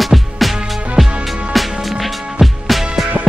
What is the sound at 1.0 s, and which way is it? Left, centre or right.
Music, centre.